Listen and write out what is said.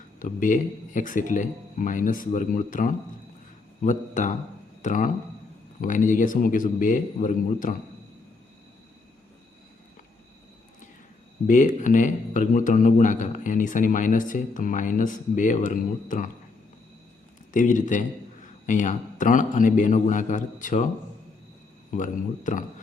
તો બે એક્સ એટલે માઇનસ વર્ગમૂળ ત્રણ વત્તા ત્રણ, વાયની જગ્યાએ શું મૂકીશું? બે વર્ગમૂળ ત્રણ. બે અને વર્ગમૂળ ત્રણનો ગુણાકાર, અહીંયા નિશાની માઇનસ છે, તો માઇનસ બે વર્ગમૂળ ત્રણ. તેવી જ રીતે અહીંયા ત્રણ અને બેનો ગુણાકાર છ વર્ગમૂળ ત્રણ.